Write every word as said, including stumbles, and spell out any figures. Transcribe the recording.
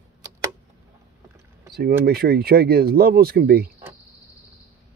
So you wanna make sure you try to get as level as can be.